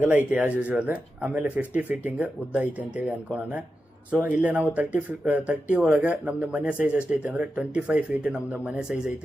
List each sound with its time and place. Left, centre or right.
0.1 s speech: right
4.4 s speech: right